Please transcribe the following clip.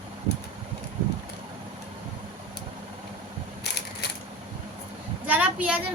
যারা পেঁয়াজের